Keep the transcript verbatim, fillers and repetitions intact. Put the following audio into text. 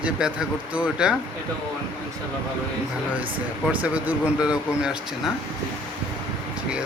যে ব্যথা করতো ওটা? এটাও ইনশাল্লাহ ভালো হয়েছে। ভালো হয়েছে। প্রস্রাবের দুর্গন্ধটাও কমে আসছে না? জি। ঠিক আছে।